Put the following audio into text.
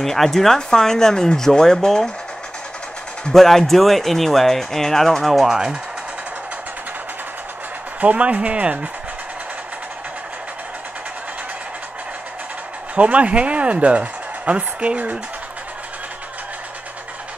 I do not find them enjoyable, but I do it anyway, and I don't know why. Hold my hand. Hold my hand! I'm scared.